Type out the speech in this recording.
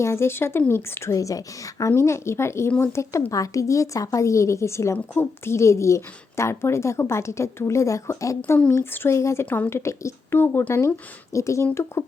পেঁয়াজের সাথে মিক্সড হয়ে যায়। আমি না এবার এর মধ্যে একটা বাটি দিয়ে চাপা দিয়ে রেখেছিলাম খুব ধীরে দিয়ে। তারপরে দেখো বাটিটা তুলে দেখো একদম মিক্সড হয়ে গেছে, টমেটোটা একটুও গোটা নেই। এতে কিন্তু খুব।